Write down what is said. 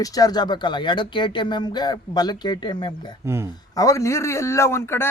Discharge ಆಗ್ಬೇಕಲ್ಲ, ಎಡಕ್ಕೆ 8 mmಗೆ, ಬಲಕ್ಕೆ 8 mmಗೆ. ಅವಾಗ ನೀರು ಎಲ್ಲ ಒಂದ್ ಕಡೆ.